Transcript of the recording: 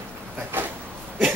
はい。